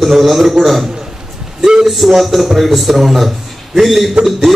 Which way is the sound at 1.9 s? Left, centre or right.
Centre.